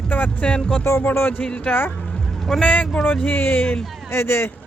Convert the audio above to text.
দেখতে পাচ্ছেন কত বড় ঝিলটা, অনেক বড় ঝিল। এই যে।